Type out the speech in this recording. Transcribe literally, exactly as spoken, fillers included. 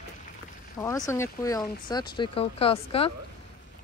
O, one są niekłujące, czyli kaukaska.